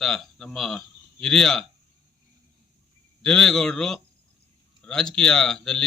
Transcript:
ನಮ್ಮ ಹಿರಿಯ ದೇವೇಗೌಡರು ರಾಜಕೀಯದಲ್ಲಿ.